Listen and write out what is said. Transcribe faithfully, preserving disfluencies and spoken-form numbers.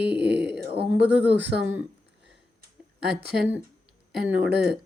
ഈ ഒമ്പത് ദിവസം അച്ഛൻ എന്നോട്.